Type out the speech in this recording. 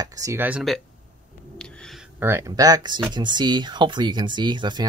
See you guys in a bit. Alright, I'm back, so you can see, hopefully you can see, the fan.